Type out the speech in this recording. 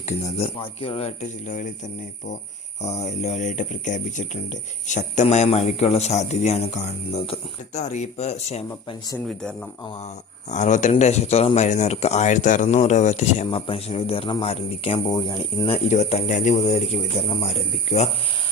ബാക്കിയുള്ള 8 ജില്ലകളിൽ തന്നെ ഇപ്പോൾ യെല്ലോ അലേർട്ട് പ്രഖ്യാപിച്ചിട്ടുണ്ട്. ശക്തമായ മഴയ്ക്കുള്ള സാധ്യതയാണ് കാണുന്നത്. അടുത്ത അറിയിപ്പ് ക്ഷേമ പെൻഷൻ വിതരണം. 62 ലക്ഷത്തോളം വരുന്നവർക്ക് 1600 രൂപ വെച്ച് ക്ഷേമ പെൻഷൻ വിതരണം ആരംഭിക്കാൻ പോവുകയാണ്. ഇന്ന് 25-ാം തീയതി മുതലായിരിക്കും വിതരണം ആരംഭിക്കുക.